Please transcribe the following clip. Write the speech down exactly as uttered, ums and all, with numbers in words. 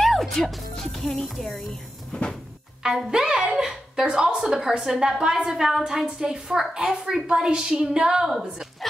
Cute! She can't eat dairy. And then there's also the person that buys a Valentine's Day for everybody she knows.